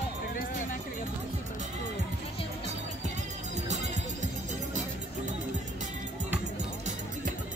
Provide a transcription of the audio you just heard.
Ker grem s tem enkrat ga pa super.